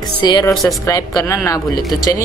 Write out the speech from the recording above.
Share और subscribe करना ना भूलें। तो चलिए।